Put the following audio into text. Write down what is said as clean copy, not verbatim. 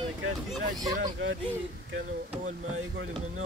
كان في ناس جيران غادي كانوا أول ما يقعدوا من النوم.